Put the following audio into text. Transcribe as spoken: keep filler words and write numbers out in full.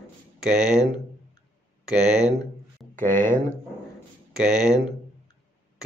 Can, can, can, can.